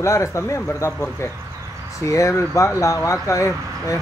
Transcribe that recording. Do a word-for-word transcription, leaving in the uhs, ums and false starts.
También, ¿verdad? Porque si el, la vaca es, es